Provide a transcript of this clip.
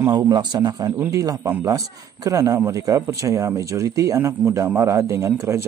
Mahu melaksanakan undi 18 kerana mereka percaya majoriti anak muda marah dengan kerajaan.